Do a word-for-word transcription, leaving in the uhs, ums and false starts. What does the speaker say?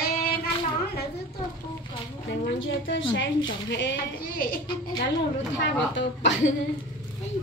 Để mình chơi tôi sáng chọn hết. Đã luôn lúc thay vào tôi.